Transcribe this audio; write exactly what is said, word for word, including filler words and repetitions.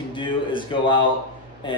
Do is go out.